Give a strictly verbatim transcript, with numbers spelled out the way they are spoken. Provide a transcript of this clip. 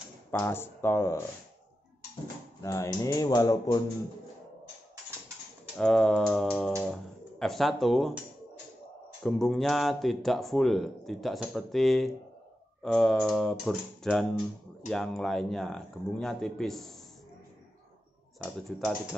Pastol. Nah, ini walaupun eh, F satu gembungnya tidak full, tidak seperti eh, bordan yang lainnya, gembungnya tipis. satu juta tiga.